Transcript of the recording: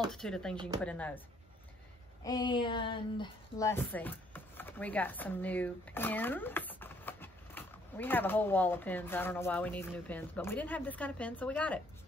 Multitude of things you can put in those. And let's see, we got some new pens. We have a whole wall of pens. I don't know why we need new pens, but we didn't have this kind of pen, so we got it.